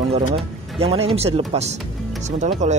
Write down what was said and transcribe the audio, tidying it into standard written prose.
Rongga-rongga yang mana ini bisa dilepas. Sementara kalau